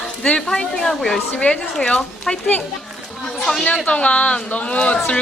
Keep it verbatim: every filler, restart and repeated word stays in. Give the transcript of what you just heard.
늘 파이팅하고 열심히 해주세요. 파이팅! 삼 년 동안 너무 즐.